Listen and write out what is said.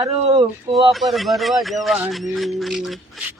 કુવા પર ભરવા જવાનું.